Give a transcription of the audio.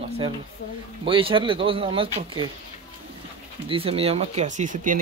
Hacerlo. Voy a echarle dos nada más porque dice mi mamá que así se tiene.